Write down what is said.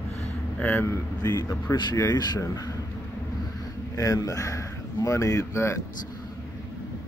And the appreciation and money that